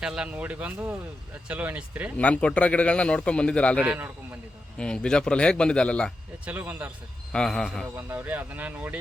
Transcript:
ಎಲ್ಲ ನೋಡಿ ಬಂದು ಚಲೋ ಅನಿಸ್ತ್ರಿ. ನಾನು ಕೊಟ್ಟಿರೋ ಗಿಡಗಳನ್ನ ನೋಡ್ಕೊಂಡು ಬಂದಿದ್ದೀರಾ ಆಲ್ರೆಡಿ? ನೋಡ್ಕೊಂಡ್ ಬಂದಿದ್ದಾವ್. ಹ್ಞೂ, ಬಿಜಾಪುರಲ್ಲಿ ಹೇಗೆ ಬಂದಿದೆ ಅಲ್ಲೆಲ್ಲ? ಚಲೋ ಬಂದಾವ್ರಿ ಸರ್. ಹಾಂ ಹಾಂ ಹಾಂ ಚಲೋ ಬಂದಾವ್ರಿ, ಅದನ್ನ ನೋಡಿ.